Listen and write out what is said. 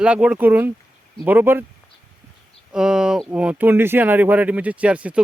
लागवड करून बरोबर तोंडीशी येणारी व्हरायटी म्हणजे 400.